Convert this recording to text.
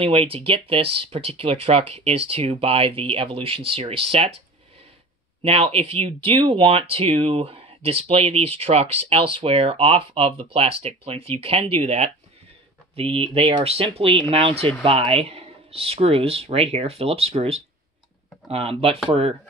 Only way to get this particular truck is to buy the Evolution Series set. Now, if you do want to display these trucks elsewhere off of the plastic plinth, you can do that. They are simply mounted by screws right here, Phillips screws. But for